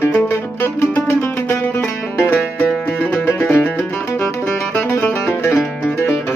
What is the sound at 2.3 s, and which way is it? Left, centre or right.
Music, centre.